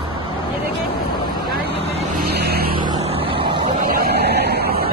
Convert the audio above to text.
ये देखें।